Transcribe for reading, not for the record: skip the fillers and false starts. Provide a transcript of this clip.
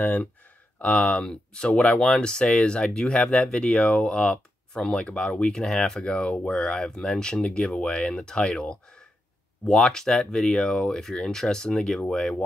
So what I wanted to say is I do have that video up from like about a week and a half ago where I've mentioned the giveaway in the title. Watch that video if you're interested in the giveaway.